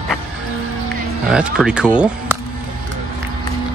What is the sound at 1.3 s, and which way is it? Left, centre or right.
Speech, centre.